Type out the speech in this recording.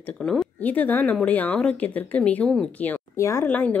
எடுத்துக்கணும். இதுதான் நம்முடைய ஆரோக்கியத்திற்கு மிகவும் முக்கியம். யாரெல்லாம் இந்த